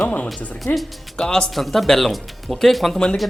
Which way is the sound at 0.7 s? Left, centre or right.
Left.